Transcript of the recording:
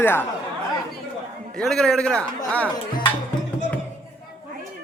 எடுக்கிறேன் எடுக்கிறேன். ஆ.